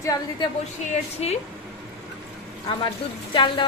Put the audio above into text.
জাল দিতে বসিয়েছি। আমার দুধ জাল দেওয়া।